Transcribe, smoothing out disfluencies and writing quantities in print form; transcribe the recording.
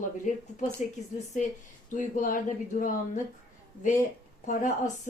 Olabilir. Kupa sekizlisi duygularda bir durağanlık ve para ası.